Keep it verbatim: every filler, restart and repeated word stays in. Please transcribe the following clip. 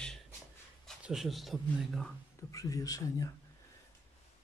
Coś ozdobnego do przywieszenia.